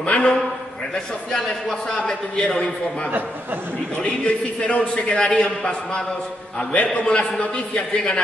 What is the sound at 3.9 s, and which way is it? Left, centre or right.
A man's voice, left.